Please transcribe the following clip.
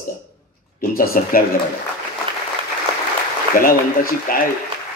तुमचा सत्कार करायला. कलावंताची काय?